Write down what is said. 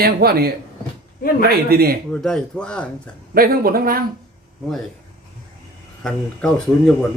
ยังพ่อนี่ เงิน ได้ที่นี่ เออได้ทั่วจังซั่น ได้ทั้งบนทั้งล่าง ห้วยคัน90อยู่บน